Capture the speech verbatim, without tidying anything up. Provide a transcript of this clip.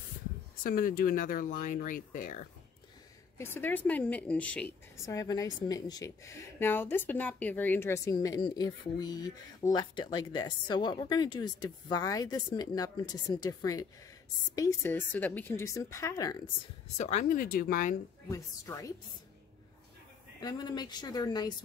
So I'm gonna do another line right there. Okay, so there's my mitten shape. So I have a nice mitten shape. Now this would not be a very interesting mitten if we left it like this. So what we're gonna do is divide this mitten up into some different spaces so that we can do some patterns. So I'm gonna do mine with stripes, and I'm gonna make sure they're nice.